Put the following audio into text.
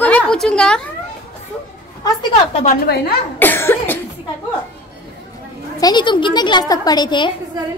भी पूछूंगा। अस्तिको हप्ता भन्नु भएन सिकाएको। सैनी, तुम कितने क्लास तक पढ़े थे?